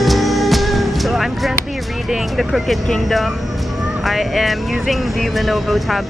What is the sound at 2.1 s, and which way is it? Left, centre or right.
Speech, centre.